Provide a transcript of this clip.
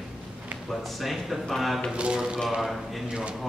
But sanctify the Lord God in your heart.